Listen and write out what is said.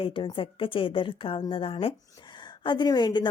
Items ഒക്കെ ചെയ്തെടുക്കാവുന്നതാണ്. അതിനുവേണ്ടി.